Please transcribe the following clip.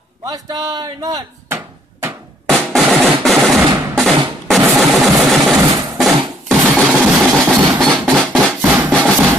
March time march.